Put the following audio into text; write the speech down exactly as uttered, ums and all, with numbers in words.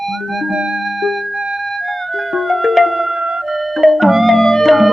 (no speech)